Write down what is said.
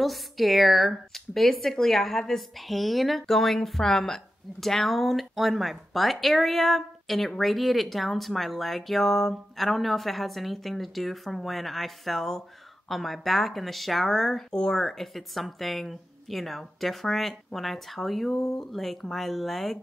Scare. Basically, I had this pain going from down on my butt area and it radiated down to my leg, y'all. I don't know if it has anything to do from when I fell on my back in the shower or if it's something, you know, different. When I tell you, like, my leg